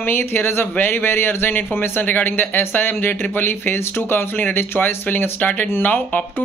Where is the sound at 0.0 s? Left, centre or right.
Left.